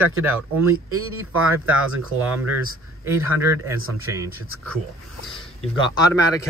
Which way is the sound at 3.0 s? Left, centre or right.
Centre.